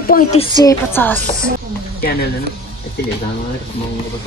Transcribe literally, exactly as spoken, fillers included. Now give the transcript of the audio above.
पैँतिस सय पचास।